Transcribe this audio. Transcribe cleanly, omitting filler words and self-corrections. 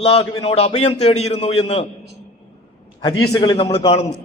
അള്ളാഹുവിനോട് അഭയം തേടിയിരുന്നു എന്ന് ഹദീസുകളിൽ നമ്മൾ കാണുന്നു.